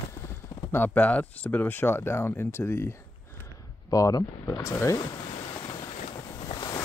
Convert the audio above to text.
Not bad, just a bit of a shot down into the bottom, but that's all right.